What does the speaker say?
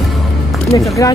Neka.